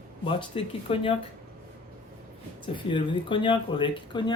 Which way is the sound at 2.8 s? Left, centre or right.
Centre.